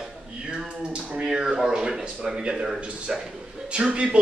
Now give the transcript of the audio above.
You, Quamere, are a witness, but I'm going to get there in just a second. Two people